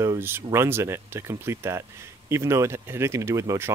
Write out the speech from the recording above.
Those runs in it to complete that, even though it had nothing to do with Motraw.